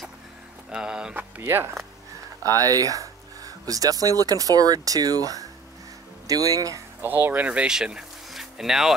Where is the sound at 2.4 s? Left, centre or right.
Right.